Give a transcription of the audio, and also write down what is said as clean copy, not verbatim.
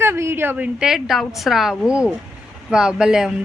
Video వింటే doubts రావు. వా, భలే ఉంది.